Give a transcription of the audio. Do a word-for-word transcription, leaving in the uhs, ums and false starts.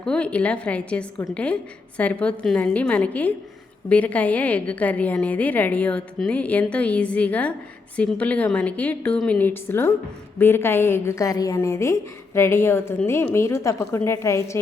ఇలా ఫ్రై చేసుకుంటే సరిపోతుందండి. మనకి బీరకాయ ఎగ్ కర్రీ అనేది రెడీ అవుతుంది. ఎంతో ఈజీగా సింపుల్గా మనకి టూ మినిట్స్లో బీరకాయ ఎగ్ కర్రీ అనేది రెడీ అవుతుంది. మీరు తప్పకుండా ట్రై చేయండి.